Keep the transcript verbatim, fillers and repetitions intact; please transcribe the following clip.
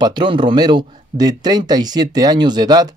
Patrón Romero, de treinta y siete años de edad.